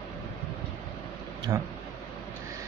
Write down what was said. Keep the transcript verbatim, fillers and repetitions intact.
Đó.